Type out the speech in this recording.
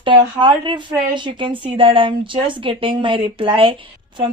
After hard refresh, you can see that I'm just getting my reply from